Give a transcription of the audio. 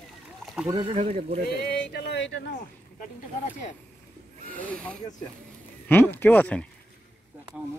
গোড়াটা ঢেকেছে, গোড়াটা। এইটা নাও, কাটিংটা কার আছে? কেউ আসেনি।